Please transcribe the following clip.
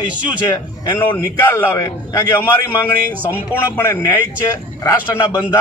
Issue છે એનો નિકાલ લાવે, કારણ કે અમારી માંગણી સંપૂર્ણપણે ન્યાયિક છે. રાષ્ટ્રના બંધારણ.